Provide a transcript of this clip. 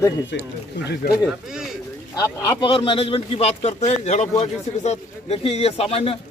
देखिए, आप अगर मैनेजमेंट की बात करते हैं, झड़प हुआ किसी के साथ, देखिए ये सामान्य।